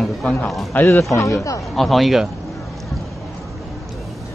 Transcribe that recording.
个关卡啊？还是同一个？哦，同一个。